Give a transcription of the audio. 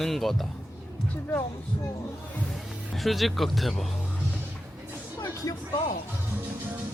거다. 집에 없어. 휴지각 대박. 헐, 귀엽다.